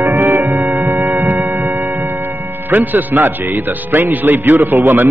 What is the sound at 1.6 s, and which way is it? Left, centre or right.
Music, right.